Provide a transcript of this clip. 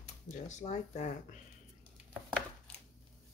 Just like that.